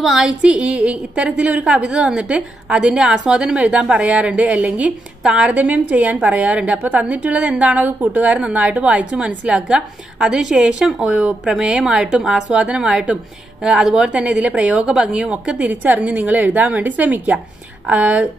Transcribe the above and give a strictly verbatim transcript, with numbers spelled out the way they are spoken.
വായിച്ച് ഈ ഇത്തരത്തിലൊരു കവിത തന്നിട്ട് അതിന്റെ ആസ്വാദനം എഴുതാൻ പറയാറുണ്ട്, അല്ലെങ്കിൽ താരതമ്യം ചെയ്യാൻ പറയാറുണ്ട്. അപ്പോൾ തന്നിട്ടുള്ളത് എന്താണോ അത് കൂട്ടുകാർ നന്നായിട്ട് വായിച്ച് മനസ്സിലാക്കുക. അതിനുശേഷം പ്രമേയമായിട്ടും ആസ്വാദനമായിട്ടും അതുപോലെ തന്നെ ഇതിലെ പ്രയോഗ ഭംഗിയും ഒക്കെ തിരിച്ചറിഞ്ഞ് നിങ്ങൾ എഴുതാൻ വേണ്ടി ശ്രമിക്കുക.